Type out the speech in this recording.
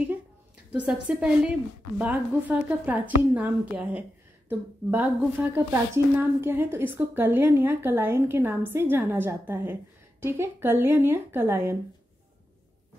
ठीक है, तो सबसे पहले बाघ गुफा का प्राचीन नाम क्या है? तो बाघ गुफा का प्राचीन नाम क्या है? तो इसको कल्याण या कलायन के नाम से जाना जाता है। ठीक है, कल्याण या कलायन।